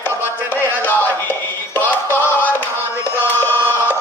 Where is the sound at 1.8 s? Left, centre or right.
Left.